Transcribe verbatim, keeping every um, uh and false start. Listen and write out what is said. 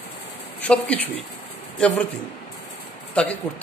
সব কিছুই, এভরিথিং তাকে করতে।